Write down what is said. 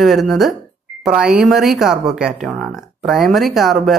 വരുന്നത് primary carbocation ആണ്. Primary